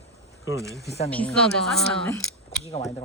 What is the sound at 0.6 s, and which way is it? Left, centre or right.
Speech, centre.